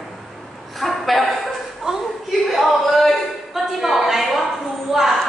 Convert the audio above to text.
คัดแป๊บ คิดไม่ออกเลย ก็ที่บอกไงว่าครูอะ